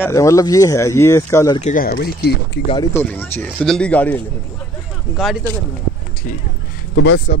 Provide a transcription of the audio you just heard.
मतलब ये है, ये इसका लड़के का है भाई कि गाड़ी तो लेनी चाहिए, तो जल्दी गाड़ी ले ले फिर तो। गाड़ी तो करनी है। ठीक है, तो बस अब।